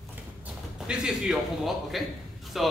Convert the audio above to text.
This is your homework, okay? So.